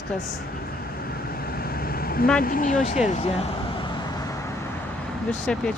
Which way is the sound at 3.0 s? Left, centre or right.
Left.